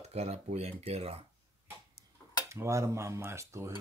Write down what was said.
Katkarapujen kera. Varmaan maistuu.